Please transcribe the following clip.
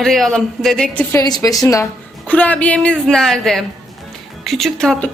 Arayalım. Dedektifler iş başında. Kurabiyemiz nerede? Küçük tatlı.